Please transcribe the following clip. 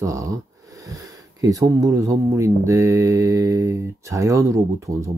오케이, 선물은 선물인데 자연으로부터 온 선물.